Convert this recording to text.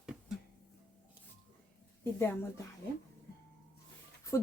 Йдемо далі.